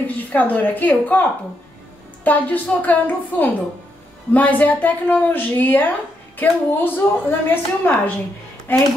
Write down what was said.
Liquidificador aqui, o copo, tá desfocando o fundo, mas é a tecnologia que eu uso na minha filmagem. É.